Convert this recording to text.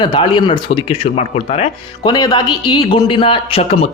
ದಾಳಿಯನ್ನು ನಡೆಸೋದಕ್ಕೆ ಶುರು ಮಾಡ್ಕೊಳ್ತಾರೆ. ಕೊನೆಯದಾಗಿ ಈ ಗುಂಡಿನ ಚಕಮಕಿ.